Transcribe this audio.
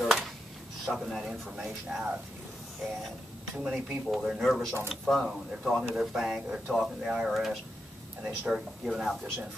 Sucking that information out of you. And too many people, they're nervous on the phone. They're talking to their bank, they're talking to the IRS, and they start giving out this information.